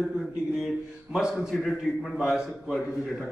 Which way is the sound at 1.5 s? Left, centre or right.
Centre.